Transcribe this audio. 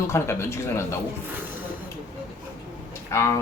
하니까 면치기 생각난다고? 아.